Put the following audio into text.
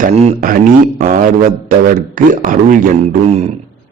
தன் அணி ஆர்வத்தவர்க்கு அருள் என்றும்.